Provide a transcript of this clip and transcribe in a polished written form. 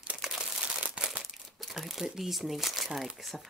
I've got these nice tags. I've